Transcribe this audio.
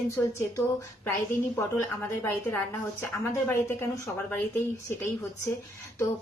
চলছে, তো প্রায় দিনই পটল আমাদের বাড়িতে রান্না হচ্ছে। আমাদের বাড়িতে কেন, সবার বাড়িতেই সেটাই হচ্ছে। তো।